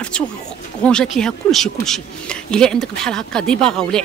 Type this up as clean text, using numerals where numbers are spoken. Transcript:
عرفتو رونجات ليها كلشي كلشي. الا عندك بحال هكا débarras ولا.